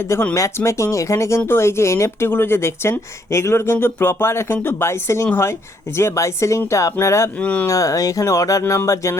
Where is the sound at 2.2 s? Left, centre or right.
Left.